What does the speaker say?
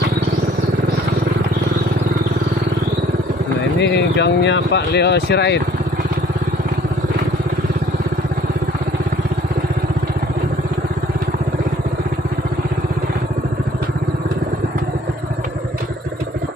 Nah, ini gangnya Pak Leo Sirait.